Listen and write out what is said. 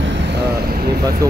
මේ බස.